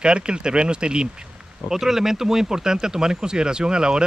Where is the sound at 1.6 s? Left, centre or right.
Centre.